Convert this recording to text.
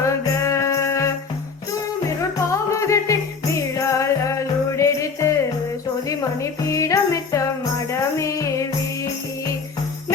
சுழுமிருள் பாவகத்தை விழலோடெடுத்து Jothimani பீடமித்த மடமேவி.